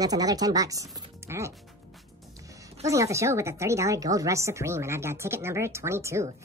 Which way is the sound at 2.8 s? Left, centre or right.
Centre.